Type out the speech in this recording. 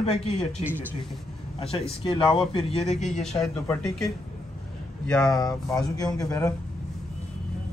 रुपए की है, ठीक है ठीक है। अच्छा, इसके अलावा फिर ये देखिए, ये शायद दुपट्टे के या बाजू के होंगे बहरहाल।